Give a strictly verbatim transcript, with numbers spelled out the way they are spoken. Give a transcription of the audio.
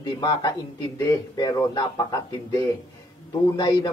Di makaintindi pero napakatindi. Tunay na.